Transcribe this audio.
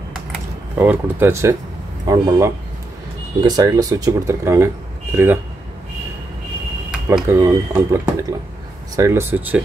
Power கொடுத்தாச்சு, on பண்ணலாம். இங்கே சைடில் சுவிட்சு கொடுத்துருக்குறாங்க, தெரியுதா? ப்ளக்கு அன்ப்ளக் பண்ணிக்கலாம். சைடில் சுவிட்சு.